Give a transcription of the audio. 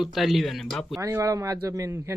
ઉતારી લેવાને બાપુ પાણી વાળામાં આજ મેં.